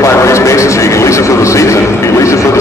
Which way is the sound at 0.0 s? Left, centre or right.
Left.